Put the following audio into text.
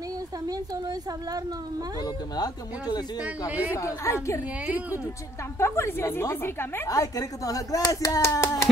Ellos también solo es hablar normal. Pero lo que me da es que muchos le siguen carreta. Ay, qué rico tu tampoco decía así específicamente. Ay, qué rico tu gracias.